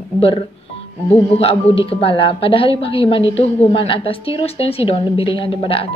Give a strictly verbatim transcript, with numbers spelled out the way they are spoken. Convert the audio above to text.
berbubuh abu di kepala. Pada hari penghakiman itu, hukuman atas Tirus dan Sidon lebih ringan daripada atas.